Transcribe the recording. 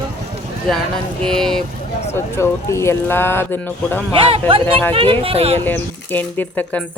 ಜಾಣನ್ಗೆ so ಚೌಟಿ ಎಲ್ಲದನ್ನು ಕೂಡ ಮಾಡ್ತಾ ಇದ್ದಾರೆ. ಹಾಗೆ ಕೈಯಲ್ಲಿ ಎಣ್ದಿರ್ತಕ್ಕಂಥ.